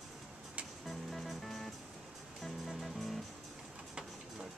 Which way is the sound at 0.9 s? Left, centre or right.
Centre.